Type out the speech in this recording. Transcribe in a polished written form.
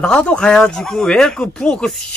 나도 가야지. 그 왜 그 부엌 그.